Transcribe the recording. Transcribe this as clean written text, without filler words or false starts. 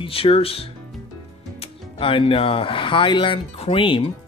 T-shirts and Highland cream.